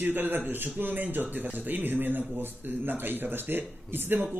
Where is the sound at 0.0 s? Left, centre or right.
Right.